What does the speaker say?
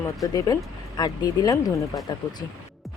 মতো দেবেন। আর দিয়ে দিলাম ধনে পাতা কুচি।